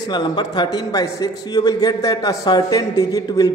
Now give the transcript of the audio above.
Number 13 by 6, you will get that a certain digit will